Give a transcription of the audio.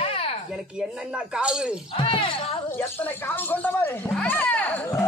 எனக்கு என்னென்ன காவு, எத்தனை காவு கொண்டவள்.